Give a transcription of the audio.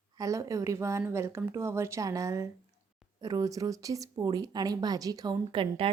Hello everyone, welcome to our channel. रोज रोजचीच पोळी आणि भाजी खाऊन कंटाळा.